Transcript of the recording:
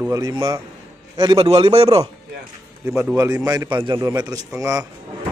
25. 525 ya, bro? Ya. 525 ini panjang 2,5 meter.